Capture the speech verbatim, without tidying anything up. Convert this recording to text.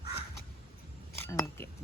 Okay.